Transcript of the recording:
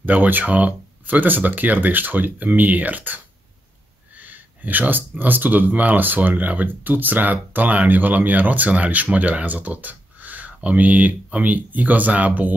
De hogyha fölteszed a kérdést, hogy miért, és azt tudod válaszolni rá, vagy tudsz rá találni valamilyen racionális magyarázatot, ami igazából